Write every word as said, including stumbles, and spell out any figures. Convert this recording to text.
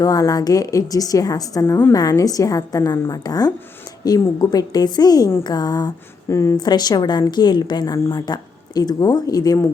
అలాగే అడ్జస్ట్ చేసేస్తాను, మేనేజ్ చేసేస్తాను అనమాట. ఈ ముగ్గు పెట్టేసి ఇంకా ఫ్రెష్ అవ్వడానికి వెళ్ళిపోయాను అనమాట. ఇదిగో ఇదే ముగ్గు.